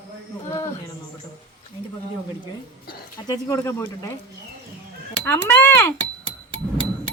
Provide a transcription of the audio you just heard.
ഞാനൊന്ന് നോക്കട്ടെ, അതിന്റെ പകുതി കടിക്കുവേ. അച്ചാച്ചിക്ക് കൊടുക്കാൻ പോയിട്ടുണ്ടേ. അമ്മേ.